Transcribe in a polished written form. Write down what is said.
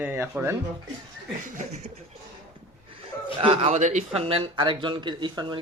ইয়া করেন। আমাদের ইরফান ম্যান আরেকজনকে, ইরফান ম্যান।